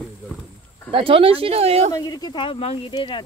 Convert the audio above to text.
저는 싫어해요. 막 이렇게 다 막 이래라.